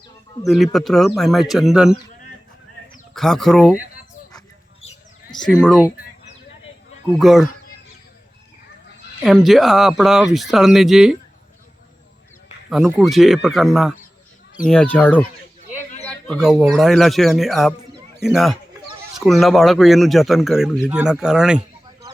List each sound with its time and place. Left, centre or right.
0.4 s speech: centre
3.2 s speech: centre
4.3 s a sound: centre
5.6 s speech: centre
7.2 s speech: centre
9.2 s speech: centre
12.7 s speech: centre
16.0 s chicken: centre
16.6 s speech: centre